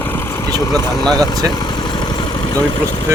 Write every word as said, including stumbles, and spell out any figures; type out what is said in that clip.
কৃষকরা ধান লাগাচ্ছে, জমি প্রস্তুত হয়ে।